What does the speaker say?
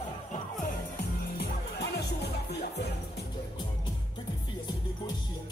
And a shoes are for your friend. Pretty face with the good shape.